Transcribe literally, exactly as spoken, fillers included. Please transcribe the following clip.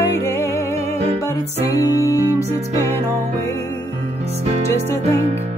But it seems it's been always just to think.